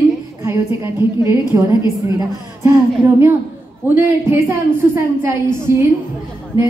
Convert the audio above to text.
가요제가 되기를 기원하겠습니다. 자, 그러면 오늘 대상 수상자이신 네,